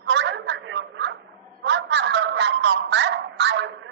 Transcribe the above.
थोड़ी ही देर में 1 number platform पर आएगी।